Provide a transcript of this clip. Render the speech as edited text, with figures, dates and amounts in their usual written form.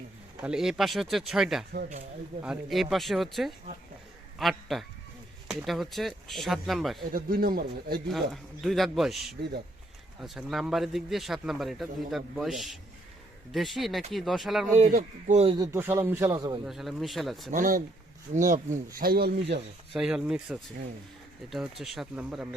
তাহলে এই পাশে হচ্ছে ছয়টা আর এই পাশে হচ্ছে আটটা। এটা হচ্ছে 7 নাম্বার। এটা 2 নম্বর ভাই, এই দুই দাঁত। দুই দাঁত বয়স। দুই দাঁত। আচ্ছা, নাম্বারের দিক দিয়ে 7 নাম্বার এটা, দুই দাঁত বয়স। দেশি নাকি দশালার মধ্যে? এটা দোশালা মিশাল আছে ভাই। দশালা মিশাল আছে। মানে সাইওয়াল মিশ আছে। সাইহল মিক্স আছে। এটা হচ্ছে 7 নাম্বার। আমরা।